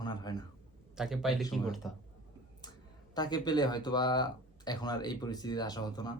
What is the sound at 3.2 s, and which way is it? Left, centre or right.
Speech, centre.